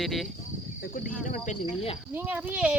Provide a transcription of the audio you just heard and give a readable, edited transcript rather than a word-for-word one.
ดี แต่ก็ดีนะมันเป็นอย่างนี้อ่ะ นี่ไงพี่เอ